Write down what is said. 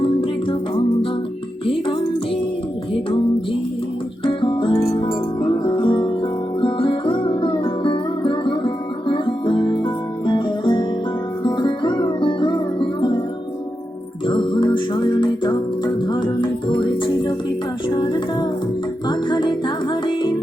অমৃত অম্বা, হে গম্ভীর, হে গম্ভীর। দহন শয়নে তপ্ত ধরণী পড়েছিল পিপাসার দাহ, পাঠালে তাহারে।